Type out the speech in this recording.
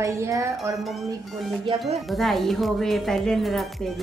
आई है और मम्मी बोलेगी अब। बधाई होवे पहले नराते।